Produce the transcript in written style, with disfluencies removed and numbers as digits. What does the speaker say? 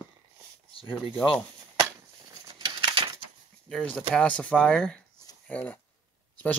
So here we go. There's the pacifier. I got a special.